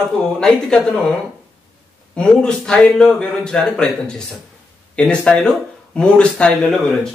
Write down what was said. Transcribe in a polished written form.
నైతికతను మూడు స్థాయిల్లో వివరించడానికి ప్రయత్నం చేశారు. ఎన్ని స్థాయిలు? మూడు స్థాయిలలో వివరించారు.